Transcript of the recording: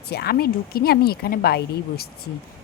আমি ঢুকিনি, আমি এখানে বাইরেই বসছি।